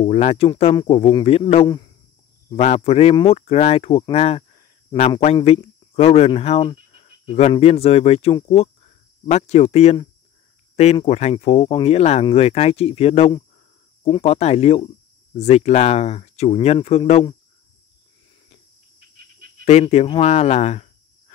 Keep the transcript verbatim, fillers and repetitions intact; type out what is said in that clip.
Là trung tâm của vùng Viễn Đông và Primorsk Krai thuộc Nga, nằm quanh vịnh Golden Horn, gần biên giới với Trung Quốc, Bắc Triều Tiên. Tên của thành phố có nghĩa là người cai trị phía đông, cũng có tài liệu dịch là chủ nhân phương Đông. Tên tiếng Hoa là.